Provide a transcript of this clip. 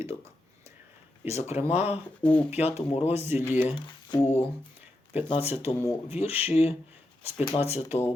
І, зокрема, у п'ятому розділі, у 15 вірші, з 15